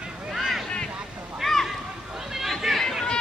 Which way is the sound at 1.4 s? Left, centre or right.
Centre.